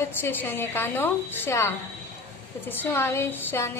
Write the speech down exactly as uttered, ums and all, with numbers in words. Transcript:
છે શને કાનો શા. પછી શું આવે? શાને.